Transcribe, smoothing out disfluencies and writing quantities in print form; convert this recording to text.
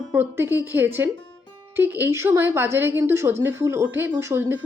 প্রত্যেকেই খেয়েছেন। ঠিক এই সময় বাজারে কিন্তু সজনে ফুল ওঠে এবং সজনে।